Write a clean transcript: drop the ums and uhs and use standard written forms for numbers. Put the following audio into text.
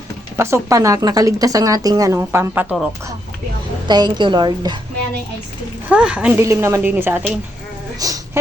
Pasok panak, nakaligtas ang ating ano, pampaturok. Thank you, Lord. May ano yung ice cream. Ha, ang dilim naman din sa atin.